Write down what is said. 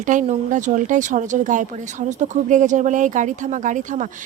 নোংরা জলটাই সরোজের গায়ে পড়ে। সরোজ তো খুব রেগে যায়, বলে এই গাড়ি থামা, গাড়ি থামা।